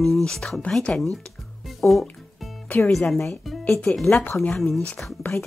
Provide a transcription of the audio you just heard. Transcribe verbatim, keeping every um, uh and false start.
Ministre britannique au Theresa May était la première ministre britannique.